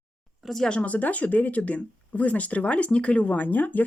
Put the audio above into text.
Розв'яжемо задачу 9.1. Визнач тривалість нікелювання,